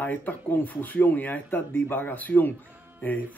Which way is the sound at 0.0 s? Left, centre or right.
Left.